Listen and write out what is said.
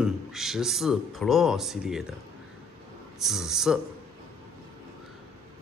14 Pro 系列的紫色。